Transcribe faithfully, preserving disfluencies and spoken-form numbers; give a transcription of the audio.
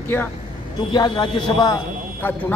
किया। चूंकि आज राज्यसभा का चुनाव।